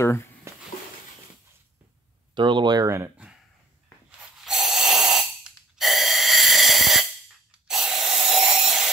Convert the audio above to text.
Throw a little air in it.